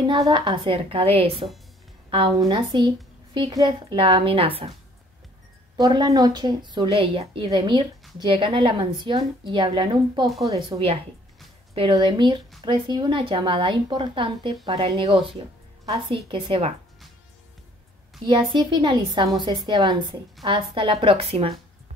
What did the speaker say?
Nada acerca de eso. Aún así, Fikret la amenaza. Por la noche, Züleyha y Demir llegan a la mansión y hablan un poco de su viaje, pero Demir recibe una llamada importante para el negocio, así que se va. Y así finalizamos este avance. Hasta la próxima.